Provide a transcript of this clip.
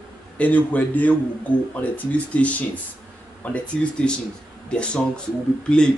Anywhere they will go on the TV stations, their songs will be played.